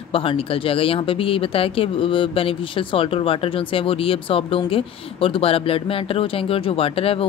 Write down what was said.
बाहर निकल जाएगा। यहाँ पे भी यही बताया कि बेनिफिशियल सॉल्ट और वाटर जो है वो रीअब्सॉर्ब्ड होंगे और दोबारा ब्लड में एंटर हो जाएंगे, और जो वाटर है वो